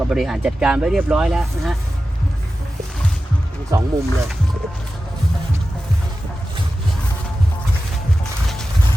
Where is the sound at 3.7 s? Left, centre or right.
Centre.